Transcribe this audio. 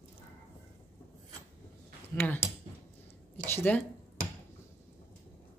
Mana ichida.